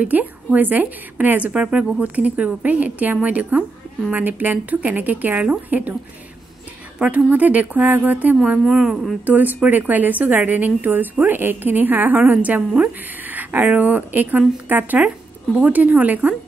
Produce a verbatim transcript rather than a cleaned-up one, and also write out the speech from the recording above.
দিয়ে হৈ যায়, মানে এজোপাৰ পৰা বহুতখিনি কৰিব পাৰি। এতিয়া মই দেখুৱাম মানি প্লেণ্টটো কেনেকৈ কেয়াৰ লওঁ সেইটো। প্ৰথমতে দেখুওৱাৰ আগতে মই মোৰ টুলছবোৰ দেখুৱাই লৈছোঁ, গাৰ্ডেনিং টুলছবোৰ। এইখিনি সা সৰঞ্জাম মোৰ। আৰু এইখন কাটাৰ, বহুত দিন হ'ল এইখন।